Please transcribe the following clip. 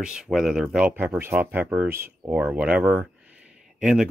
Whether they're bell peppers, hot peppers, or whatever, in the